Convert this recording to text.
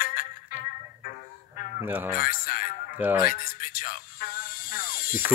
Jaha. Joo. Siis.